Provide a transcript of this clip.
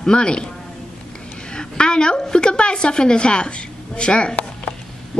Money. I know, we could buy stuff in this house. Sure.